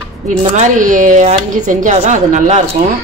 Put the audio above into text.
இந்த மாதிரி அரிஞ்சு செஞ்சால் தான் அது நல்லாயிருக்கும்.